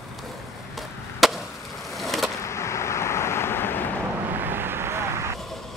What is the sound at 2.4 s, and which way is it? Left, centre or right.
Vehicle, left.